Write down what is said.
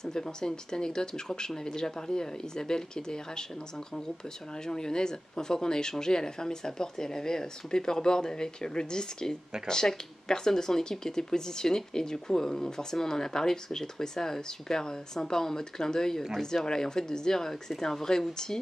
Ça me fait penser à une petite anecdote, mais je crois que j'en avais déjà parlé, Isabelle, qui est DRH dans un grand groupe sur la région lyonnaise. La première fois qu'on a échangé, elle a fermé sa porte et elle avait son paperboard avec le disque et chaque personne de son équipe qui était positionnée. Et du coup, forcément, on en a parlé parce que j'ai trouvé ça super sympa en mode clin d'œil de se dire, voilà, et en fait de se dire que c'était un vrai outil.